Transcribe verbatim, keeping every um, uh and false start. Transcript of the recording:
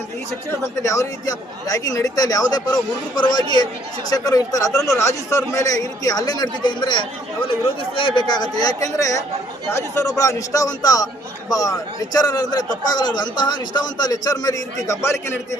ಈ ಶಿಕ್ಷಣ ಸಂಸ್ಥೆಯಲ್ಲಿ ಯಾವ ರೀತಿಯ ರ್ಯಾಗಿಂಗ್ ನಡೀತಾ ಇಲ್ಲ, ಯಾವುದೇ ಪರ ಹುಡುಗರ ಪರವಾಗಿ ಶಿಕ್ಷಕರು ಇರ್ತಾರೆ. ಅದರಲ್ಲೂ ರಾಜು ಸರ್ ಮೇಲೆ ಈ ರೀತಿ ಹಲ್ಲೆ ನಡೀತಿದೆ ಅಂದ್ರೆ ನಾವೆಲ್ಲ ವಿರೋಧಿಸಲೇಬೇಕಾಗತ್ತೆ. ಯಾಕೆಂದ್ರೆ ರಾಜು ಸರ್ ಒಬ್ಬ ನಿಷ್ಠಾವಂತ ಒಬ್ಬ ಲೆಕ್ಚರರ್ ಅಂದ್ರೆ ತಪ್ಪಾಗಲ್ಲ. ಅಂತಹ ನಿಷ್ಠಾವಂತ ಲೆಕ್ಚರ್ ಮೇಲೆ ಈ ರೀತಿ ದಬ್ಬಾಳಿಕೆ ನಡೀತಿದೆ.